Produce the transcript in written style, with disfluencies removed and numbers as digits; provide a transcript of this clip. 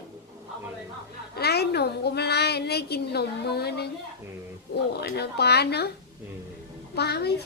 ไล่หนมก็มาไล่ไล่กินหนมมื้อนึง โอ้นะป้าเนาะ ป้าไม่